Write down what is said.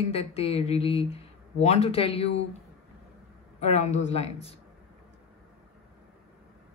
That they really want to tell you around those lines.